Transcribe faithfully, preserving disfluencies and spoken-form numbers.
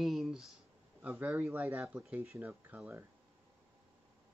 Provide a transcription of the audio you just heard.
Means a very light application of color.